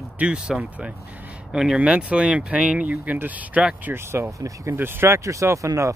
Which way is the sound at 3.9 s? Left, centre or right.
Right.